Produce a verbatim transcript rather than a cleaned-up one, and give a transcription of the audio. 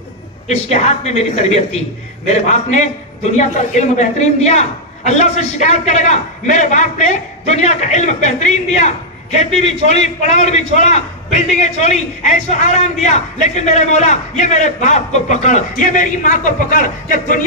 इसके हाथ में मेरी तरबियत थी। मेरे बाप ने दुनिया का इल्म बेहतरीन दिया, अल्लाह से शिकायत करेगा, मेरे बाप ने दुनिया का इल्म बेहतरीन दिया, खेती भी छोड़ी, पढ़ाई भी छोड़ा, बिल्डिंगें छोड़ी, ऐशो आराम दिया, लेकिन मेरे मौला ये मेरे बाप को पकड़, ये मेरी माँ को पकड़ कि दुनिया।